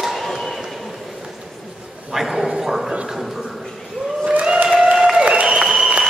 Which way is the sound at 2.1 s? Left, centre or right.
Centre.